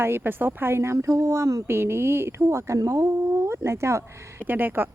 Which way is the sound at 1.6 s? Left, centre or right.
Right.